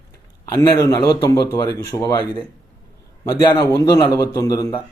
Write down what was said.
12:49ವರೆಗೂ ಶುಭವಾಗಿದೆ. ಮಧ್ಯಾಹ್ನ 1:41ರಿಂದ.